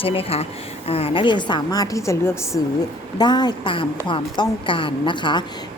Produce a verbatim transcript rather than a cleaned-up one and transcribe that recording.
ช่ไหมคะ นักเรียนสามารถที่จะเลือกซื้อได้ตามความต้องการนะคะ